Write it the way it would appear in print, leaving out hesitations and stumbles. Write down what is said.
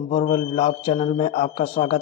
Borewell blog channel में आपका स्वागत।